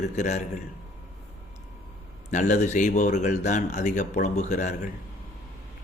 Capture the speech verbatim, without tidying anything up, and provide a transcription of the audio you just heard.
இருக்கிறார்கள். நல்லது செய்பவர்கள்தான் அதிக புலம்புகிறார்கள்.